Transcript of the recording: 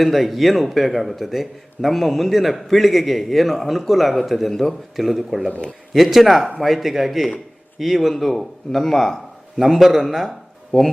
ಇದರಿಂದ ಏನು ಉಪಯೋಗ ಆಗುತ್ತದೆ, ನಮ್ಮ ಮುಂದಿನ ಪೀಳಿಗೆಗೆ ಏನು ಅನುಕೂಲ ಆಗುತ್ತದೆ ಎಂದು ತಿಳಿದುಕೊಳ್ಳಬಹುದು. ಹೆಚ್ಚಿನ ಮಾಹಿತಿಗಾಗಿ ಈ ಒಂದು ನಮ್ಮ ನಂಬರನ್ನು.